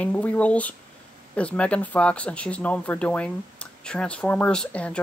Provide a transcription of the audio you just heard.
Movie roles is Megan Fox, and she's known for doing Transformers and